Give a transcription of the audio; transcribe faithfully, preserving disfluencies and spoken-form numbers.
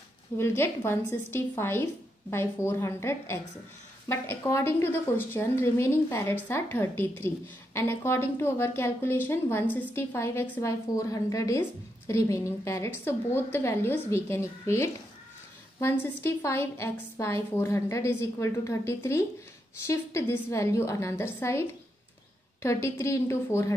You will get one sixty-five by four hundred x. But according to the question, remaining parrots are thirty-three, and according to our calculation, one sixty-five x by four hundred is remaining parrots. So both the values we can equate. one sixty-five x by four hundred is equal to thirty-three. Shift this value another side. thirty-three into four hundred.